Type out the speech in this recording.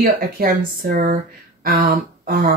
A Cancer.